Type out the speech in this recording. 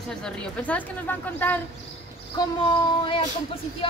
Do río. Pensades que nos van contar como é a composición?